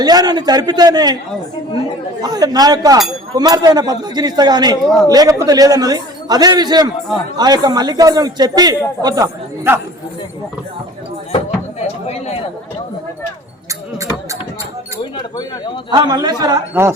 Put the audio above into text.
కళ్యాణాన్ని జరిపితేనే నా యొక్క కుమార్తె అయిన పద్మాక్షిని ఇస్తా గానీ లేకపోతే లేదన్నది. అదే విషయం ఆ యొక్క మల్లికార్జున చెప్పి వద్దాం. మల్లేశ్వర.